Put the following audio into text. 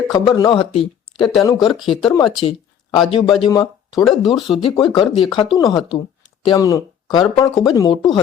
ખબર ન હતી કે તેનું ઘર ખેતરમાં છે. આજુબાજુમાં થોડે દૂર સુધી કોઈ ઘર દેખાતું ન હતું. તેમનું ઘર પણ ખૂબ જ મોટું હતું.